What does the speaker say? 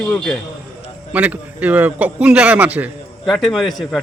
মানে কোন জায়গায় মারছে? পেটে মেরেছে, পেটে।